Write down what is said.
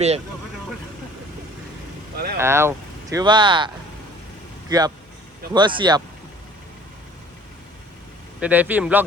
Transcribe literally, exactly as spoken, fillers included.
บรก เอาถือว่า เกือบ หัวเสียบ เป็นไดฟิล์มลอง